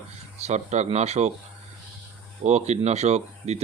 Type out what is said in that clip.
ছত্রাকনাশক ও কীটনাশক দিতে।